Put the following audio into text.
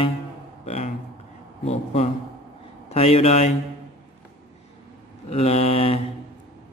Bằng 1 phần, thay vô đây là.